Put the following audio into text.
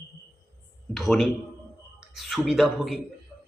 ধনী, সুবিধাভোগী।